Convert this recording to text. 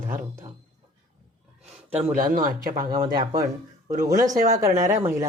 आधार होता. तर मुलांना, आजच्या भागामध्ये आपण रुग्णसेवा करणाऱ्या महिला.